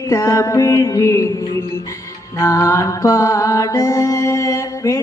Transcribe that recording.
தமிழினில் நான் பாட.